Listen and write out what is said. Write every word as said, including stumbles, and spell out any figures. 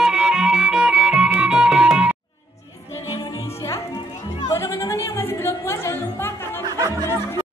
Prancis dan Indonesia. Buat teman-teman yang masih belum puas, jangan lupa tanggal tiga belas.